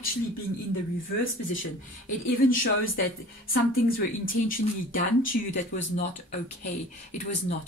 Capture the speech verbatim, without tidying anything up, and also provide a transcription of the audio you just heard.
Actually being in the reverse position. It even shows that some things were intentionally done to you that was not okay. It was not.